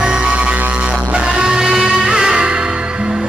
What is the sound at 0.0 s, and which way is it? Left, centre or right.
Music, right.